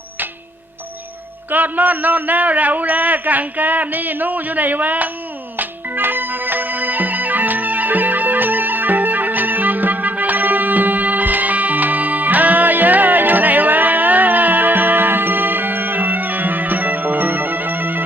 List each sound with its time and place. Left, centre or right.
1.5 s a man's voice: right
5.5 s music: right